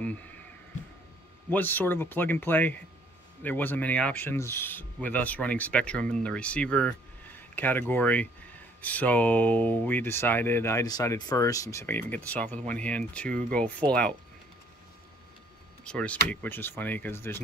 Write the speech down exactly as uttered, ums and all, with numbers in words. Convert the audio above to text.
Was sort of a plug and play. There wasn't many options with us running Spektrum in the receiver category. So we decided, I decided first, let me see if I can even get this off with one hand, to go full out, so to speak, which is funny because there's